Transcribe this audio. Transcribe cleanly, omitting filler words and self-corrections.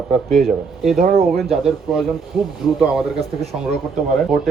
আপনারা পেয়ে যাবেন। এই ধরনের ওভেন যাদের প্রয়োজন খুব দ্রুত আমাদের কাছ থেকে সংগ্রহ করতে পারেন। হোটেল।